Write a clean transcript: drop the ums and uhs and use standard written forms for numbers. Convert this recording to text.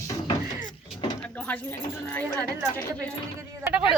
একদম হাসবি না কিন্তু। হাড়ের লকেটটা পেছন দিকে দিয়ে।